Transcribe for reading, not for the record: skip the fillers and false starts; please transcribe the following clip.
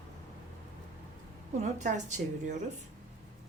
Bunu ters çeviriyoruz.